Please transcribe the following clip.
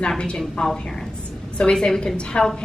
Not reaching all parents. So we say we can tell